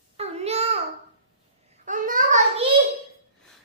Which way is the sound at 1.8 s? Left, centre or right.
Right.